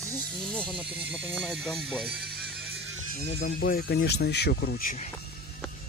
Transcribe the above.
Ну, немного напоминает Домбай. Но на Домбае, конечно, еще круче.